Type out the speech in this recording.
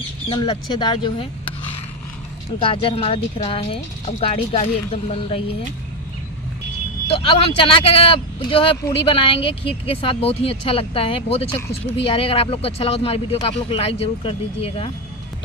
एकदम लच्छेदार जो है गाजर हमारा दिख रहा है। अब गाढ़ी गाढ़ी एकदम बन रही है। तो अब हम चना का जो है पूड़ी बनाएंगे खीर के साथ, बहुत ही अच्छा लगता है, बहुत अच्छा खुशबू भी आ रही है। अगर आप लोग को अच्छा लगा तो हमारी वीडियो को आप लोग लाइक ज़रूर कर दीजिएगा।